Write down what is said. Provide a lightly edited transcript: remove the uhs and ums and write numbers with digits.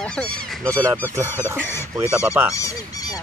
No se la... Claro, porque está papá.